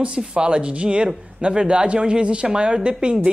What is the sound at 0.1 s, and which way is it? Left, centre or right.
Speech, right.